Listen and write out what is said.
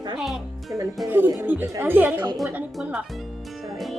แห้ง ให้มันแห้งเนี่ยให้มันอยู่ใกล้ๆ อันนี้ของคุณอันนี้คุณเหรอ ใช่